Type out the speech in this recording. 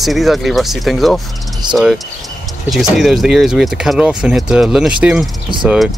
See these ugly rusty things off. So as you can see, those are the areas we had to cut it off and had to linish them. So